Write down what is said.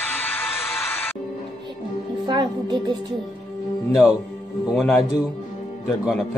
You find who did this to you? No, but when I do, they're gonna pay.